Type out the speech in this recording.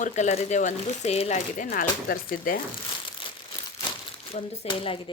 ಮೂರು ಕಲರ್ ಇದೆ. ಒಂದು ಸೇಲ್ ಆಗಿದೆ, ನಾಲ್ಕು ತರಿಸಿದ್ದೆ, ಒಂದು ಸೇಲ್ ಆಗಿದೆ.